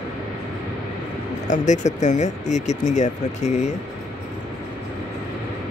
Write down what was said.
अब देख सकते होंगे ये कितनी गैप रखी गई है।